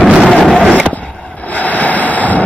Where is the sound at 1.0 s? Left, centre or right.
Left.